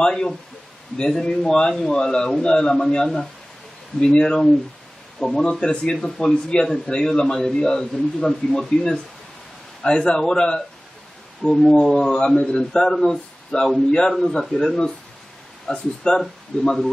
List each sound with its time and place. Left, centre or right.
0.0 s speech: centre
14.1 s speech: centre